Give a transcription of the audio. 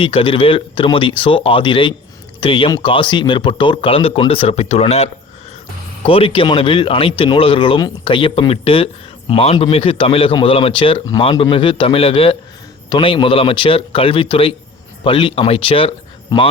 கதிர்வேல், திருமதி சோ ஆதிரை, திரு எம் காசி மேற்பட்டோர் கலந்து கொண்டு சிறப்பித்துள்ளனர். கோரிக்கை மனுவில் அனைத்து நூலகர்களும் கையொப்பமிட்டு மாண்புமிகு தமிழக முதலமைச்சர், மாண்புமிகு தமிழக துணை முதலமைச்சர், கல்வித்துறை பள்ளி அமைச்சர்,